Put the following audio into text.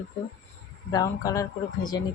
Brown colour করে ভেজে নিতে।